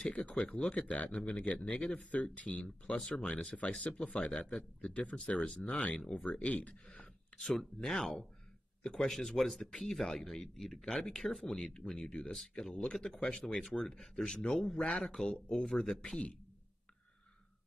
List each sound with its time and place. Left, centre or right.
0.1 s speech: left
2.0 s speech: left
3.5 s speech: centre
4.1 s speech: left
6.7 s a sound: centre
7.5 s speech: centre
15.0 s speech: centre